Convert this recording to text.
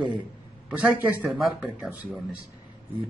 Pues hay que extremar precauciones. Y